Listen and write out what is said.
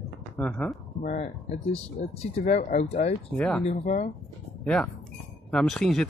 Maar het ziet er wel oud uit, in ieder geval. Ja. Nou, misschien zit